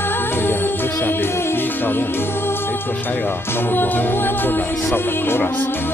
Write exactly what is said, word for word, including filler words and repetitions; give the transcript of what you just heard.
Bây giờ lúc sáng thì đi cho nó thấy tôi sai ở nó một một nó là South Dakota.